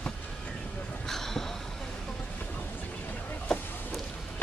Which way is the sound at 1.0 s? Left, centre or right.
Centre.